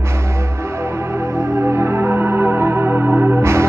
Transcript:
(no speech)